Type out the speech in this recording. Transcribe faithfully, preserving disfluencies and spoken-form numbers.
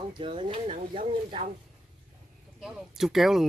Không chừa cái nhánh nặng giống nhánh trong. Chút kéo luôn.